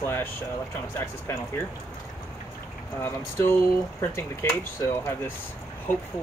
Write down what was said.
Slash electronics access panel here. I'm still printing the cage, so I'll have this hopefully.